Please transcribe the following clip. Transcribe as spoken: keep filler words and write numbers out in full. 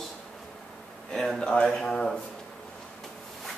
And I have.